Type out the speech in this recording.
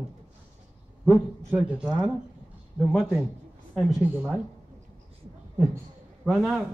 Bloed, zweet en tranen. Door Martin en misschien door mij. Waarna